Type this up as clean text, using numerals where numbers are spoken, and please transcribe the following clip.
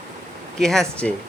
কে হাসছে?